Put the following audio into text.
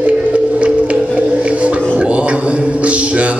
Watch out.